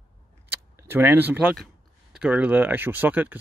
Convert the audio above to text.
to an Anderson plug to get rid of the actual socket, because